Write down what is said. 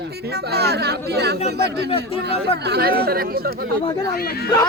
3 নম্বর টিমে, 3 নম্বর টিমে। আমাদের আল্লাহ।